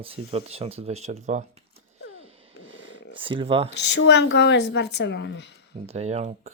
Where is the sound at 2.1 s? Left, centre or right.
Right.